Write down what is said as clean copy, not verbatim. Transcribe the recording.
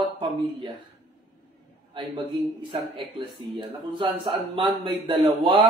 Pamilya ay maging isang eklesiya na kung saan saan man may dalawa.